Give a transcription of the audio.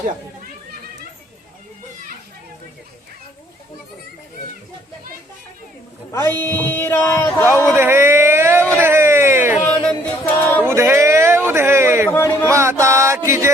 आई राधा. उदे उदे. आनंदीचा. उदे उदे माता की जय.